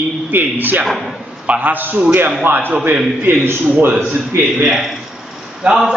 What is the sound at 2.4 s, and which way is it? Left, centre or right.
Speech, right.